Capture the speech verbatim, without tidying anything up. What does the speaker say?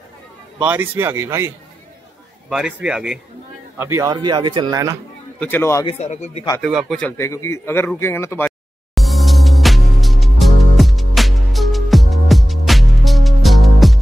बारिश भी आ गई भाई, बारिश भी आ गई। अभी और भी आगे चलना है ना, तो चलो आगे सारा कुछ दिखाते हुए आपको चलते हैं, क्योंकि अगर रुकेंगे ना तो बारिश।